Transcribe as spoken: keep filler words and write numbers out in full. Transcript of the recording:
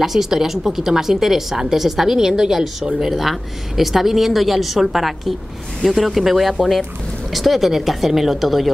Las historias un poquito más interesantes. Está viniendo ya el sol, ¿verdad? Está viniendo ya el sol para aquí. Yo creo que me voy a poner... Esto de tener que hacérmelo todo yo.